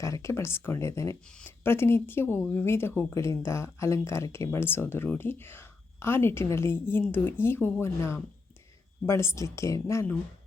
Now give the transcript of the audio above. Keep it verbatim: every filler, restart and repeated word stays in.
ಬಳಸ್ಕೊಂಡಿದ್ದೇನೆ. ಪ್ರತಿನಿತ್ಯವೂ ವಿವಿಧ ಹೂಗಳಿಂದ ಅಲಂಕಾರಕ್ಕೆ ಬಳಸೋದು ರೂಢಿ. ಆ ನಿಟ್ಟಿನಲ್ಲಿ ಇಂದು ಈ ಹೂವನ್ನು ಬಳಸಲಿಕ್ಕೆ ನಾನು.